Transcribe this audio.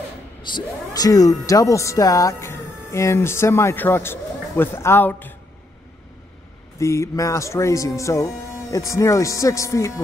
To double stack in semi-trucks without the mast raising. So it's nearly 6 feet.